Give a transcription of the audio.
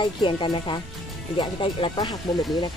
ล้เคียงกันนะคะระยะที่ใกล้แล้วก็หักมุมแบบนี้นะคะ